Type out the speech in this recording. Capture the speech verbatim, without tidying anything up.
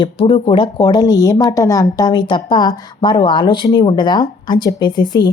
ఎప్పుడూ కూడా కోడల్ని ఏ మాట అంటామే తప్ప మరో ఆలోచనే ఉండదా అని చెప్పేసేసి.